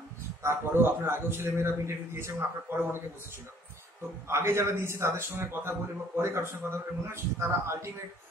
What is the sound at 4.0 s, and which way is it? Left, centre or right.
A man's voice, right.